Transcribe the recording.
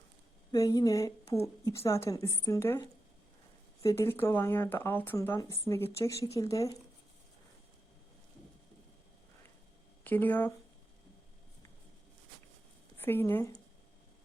Ve yine bu ip zaten üstünde ve delikli olan yerde altından üstüne geçecek şekilde geliyor. Ve yine.